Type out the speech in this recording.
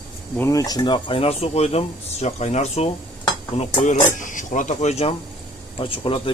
Bunun içinde kaynar su koydum. Sıcak kaynar su. Bunu koyuyorum. Çikolata koyacağım. Ha, çikolata.